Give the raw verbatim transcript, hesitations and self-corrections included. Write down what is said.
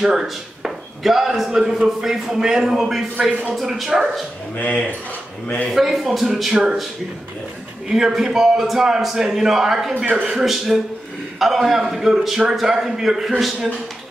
Church. God is looking for faithful men who will be faithful to the church. Amen. Amen. Faithful to the church. Yeah. You hear people all the time saying, you know, I can be a Christian. I don't have to go to church. I can be a Christian.